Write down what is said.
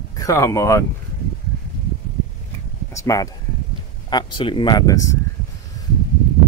Come on. That's mad. Absolute madness.